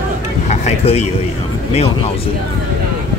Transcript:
还可以而已啊，没有很好吃。